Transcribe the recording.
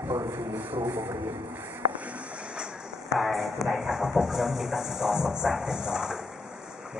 ធ្វើជាគ្រូបង្រៀន តែផ្នែកខាងឪពុកខ្ញុំជាកសិករសុទ្ធសាធតែម្ដង។